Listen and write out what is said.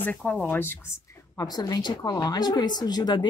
Ecológicos. O absorvente ecológico, ele surgiu da